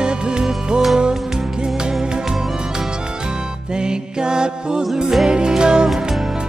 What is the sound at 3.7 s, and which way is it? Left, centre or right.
Music, right.